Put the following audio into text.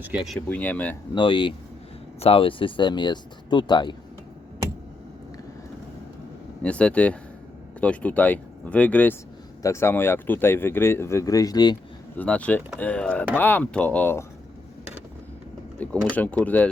Jak się bujniemy. No i cały system jest tutaj. Niestety ktoś tutaj wygryzł, tak samo jak tutaj wygryźli. To znaczy mam to, o. Tylko muszę, kurde,